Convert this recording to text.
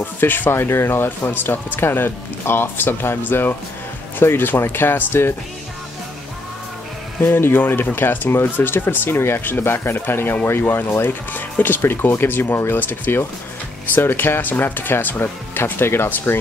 Fishfinder and all that fun stuff. It's kind of off sometimes though. So you just want to cast it, and you go into different casting modes. There's different scenery action in the background depending on where you are in the lake, which is pretty cool. It gives you a more realistic feel. So to cast, I'm gonna have to cast. I'm gonna have to take it off screen.